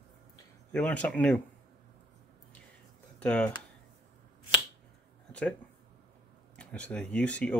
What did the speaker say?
You learned something new. But that's it. That's the UCO